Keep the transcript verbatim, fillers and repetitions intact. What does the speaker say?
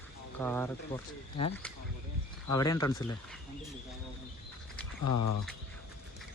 Car കുറച്ച് ഏ അവിടെ എൻട്രൻസ് അല്ലേ? ആ.